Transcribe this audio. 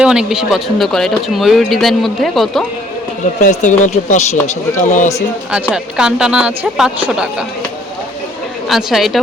অনেক বেশি পছন্দ করে। এটা হচ্ছে ময়ূর ডিজাইন মধ্যে কত? এটা প্রাইস থাকে মাত্র 500 টাকা, সাথে টানা আছে। আচ্ছা, কান টানা আছে, 500 টাকা। আচ্ছা, এটা।